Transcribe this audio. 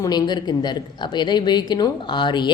3 எங்கே இருக்குது? இந்த இருக்குது. அப்போ எதை உபயோகிக்கணும்? 6.